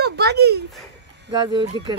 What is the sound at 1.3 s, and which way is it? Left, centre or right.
Speech, centre.